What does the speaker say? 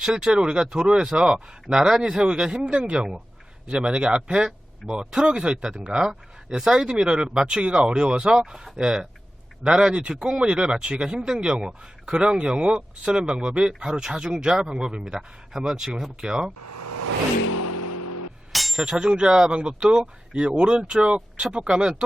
실제로 우리가 도로에서 나란히 세우기가 힘든 경우, 이제 만약에 앞에 뭐 트럭이 서 있다든가, 사이드 미러를 맞추기가 어려워서 나란히 뒷꽁무니를 맞추기가 힘든 경우, 그런 경우 쓰는 방법이 바로 좌중좌 방법입니다. 한번 지금 해볼게요. 자, 좌중좌 방법도 이 오른쪽 차폭감은